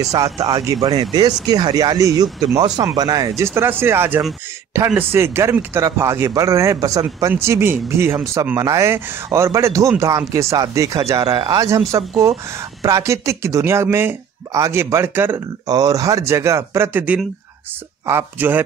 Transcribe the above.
साथ आगे बढ़ें, देश के हरियाली युक्त मौसम बनाएं। जिस तरह से आज हम ठंड से गर्म की तरफ आगे बढ़ रहे हैं, बसंत पंचमी भी हम सब मनाएं और बड़े धूमधाम के साथ देखा जा रहा है। आज हम सबको प्राकृतिक की दुनिया में आगे बढ़कर और हर जगह प्रतिदिन आप जो है।